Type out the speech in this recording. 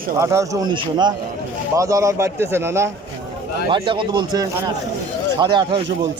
1800 1900 না? বাজার আর বাড়তেছে না? না, বাড়িটা কত বলছে? 1850 বলছে।